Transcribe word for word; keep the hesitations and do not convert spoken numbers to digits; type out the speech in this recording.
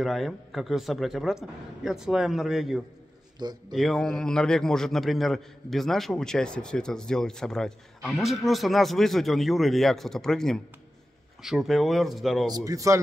Как ее собрать обратно и отсылаем в Норвегию. Да, да, и он, да. Норвег может, например, без нашего участия все это сделать, собрать. А может просто нас вызвать, он Юра или я, кто-то прыгнем, шуруповерт в дорогу. Специально.